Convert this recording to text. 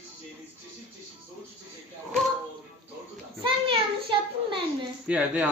Sen mi yanlış yaptın, ben mi? Bir yerde.